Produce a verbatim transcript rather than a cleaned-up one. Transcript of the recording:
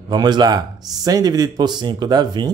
Vamos lá, cem dividido por cinco dá vinte.